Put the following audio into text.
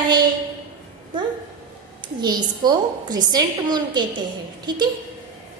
है। हाँ, ये इसको क्रिसेंट मून कहते हैं, ठीक है।